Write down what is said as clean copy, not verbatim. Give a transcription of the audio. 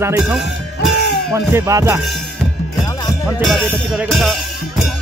जाँदैछौँ। पञ्चे बाजा यतातिर रहेको छ।